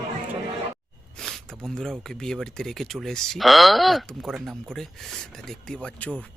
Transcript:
তা বন্ধুরা, ওকে বিয়ে বাড়িতে রেখে চলে এসেছি বাথরুম করার নাম করে। তা দেখতেই পাচ্ছ।